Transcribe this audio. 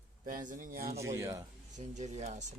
Benzinin yağını koyuyorum. Zincir yağı. Zincir yağısını.